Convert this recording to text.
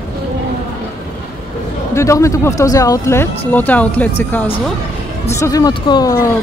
Дойдохме тук в този аутлет, Лоте Аутлет се казва, защото има тук.